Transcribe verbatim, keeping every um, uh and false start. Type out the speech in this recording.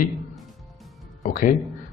Okay.